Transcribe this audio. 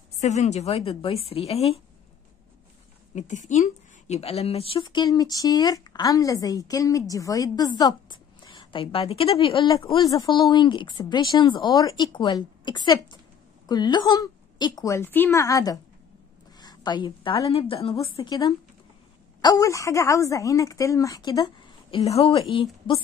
7 divided by 3 اهي. متفقين؟ يبقى لما تشوف كلمة share عاملة زي كلمة divide بالظبط. طيب، بعد كده بيقول لك all the following expressions are equal except، كلهم equal فيما عدا. طيب، تعالى نبدأ نبص كده. أول حاجة عاوزة عينك تلمح كده اللي هو إيه؟ بص.